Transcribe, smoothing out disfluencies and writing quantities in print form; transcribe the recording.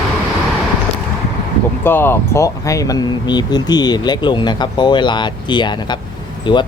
ผมก็เคาะให้มันมีพื้นที่เล็กลงนะครับ เพราะเวลาเจียนะครับ หรือว่า